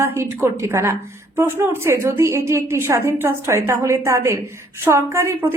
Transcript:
হিডকোর ঠিকানা। প্রশ্ন উঠছে, যদি এটি একটি স্বাধীন ট্রাস্ট হয় তাহলে তাদের সরকারি।